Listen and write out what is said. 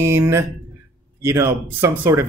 You know, some sort of